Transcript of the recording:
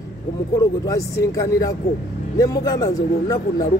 Ku mukolo gwe twasinkanirako ne mugamba nze olwo olunaku.